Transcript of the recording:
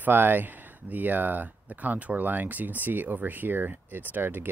The contour line, because you can see over here it started to get